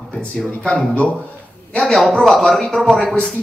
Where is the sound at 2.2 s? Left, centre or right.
Centre.